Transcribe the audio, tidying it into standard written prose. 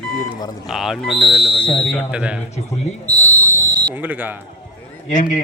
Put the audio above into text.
On பண்ணவே இல்லை. தொட்டதை. சரியான வெற்றி புள்ளி. உங்களுக்கா? ஏஎம்கே.